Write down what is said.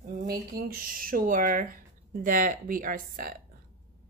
Making sure that we are set.